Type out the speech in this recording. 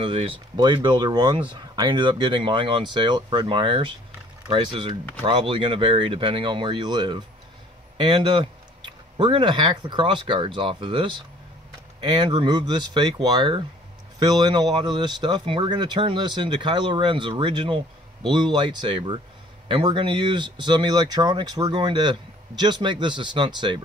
Of these Bladebuilder ones. I ended up getting mine on sale at Fred Meyer's. Prices are probably going to vary depending on where you live. And we're going to hack the cross guards off of this and remove this fake wire, fill in a lot of this stuff, and we're going to turn this into Kylo Ren's original blue lightsaber. And we're going to use some electronics. We're going to just make this a stunt saber.